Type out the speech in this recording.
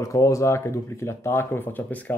Qualcosa che duplichi l'attacco, che faccia pescare.